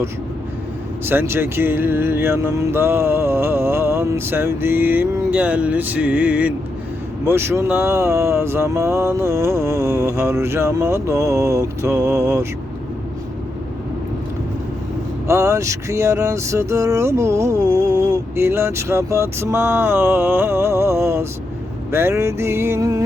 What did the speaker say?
Sen çekil yanımdan, sevdiğim gelsin. Boşuna zamanı harcama doktor. Aşk yarasıdır bu, ilaç kapatmaz. Verdiğin